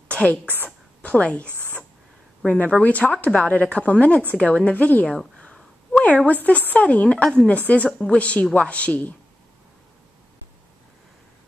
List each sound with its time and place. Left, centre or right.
0.1 s a sound: left
1.0 s a woman's voice: left
5.0 s a woman's voice: centre
6.2 s a woman's voice: left